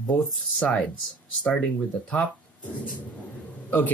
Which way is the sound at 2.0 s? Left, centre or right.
Left.